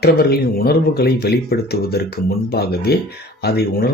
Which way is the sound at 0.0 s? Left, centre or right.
Left.